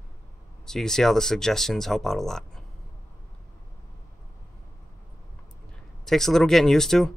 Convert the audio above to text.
So you can see how the suggestions help out a lot. Takes a little getting used to.